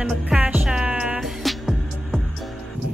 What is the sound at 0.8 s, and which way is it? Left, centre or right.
Music, centre.